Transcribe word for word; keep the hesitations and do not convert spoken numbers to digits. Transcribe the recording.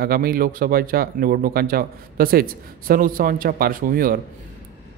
आगामी लोकसभाच्या निवडणुकांच्या तसेच सण उत्सवांच्या पार्श्वभूमीवर.